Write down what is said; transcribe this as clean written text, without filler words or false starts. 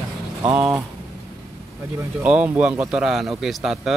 Oh. Lagi Bang Jo. Oh, buang kotoran. Oke, starter.